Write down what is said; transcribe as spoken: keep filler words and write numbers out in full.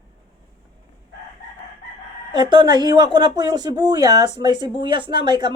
Ito, nahiwa ko na po yung sibuyas. May sibuyas na, may kamatis.